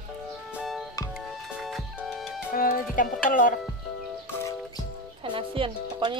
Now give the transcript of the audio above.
Dicampur telur. Ikan asin. Pokoknya.